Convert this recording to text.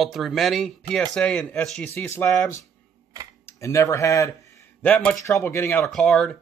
Through many PSA and SGC slabs and never had that much trouble getting out a card.